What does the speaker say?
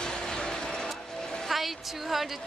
Hi to all the